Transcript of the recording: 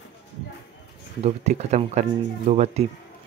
दो बत्ती ख़त्म कर, दो बत्ती।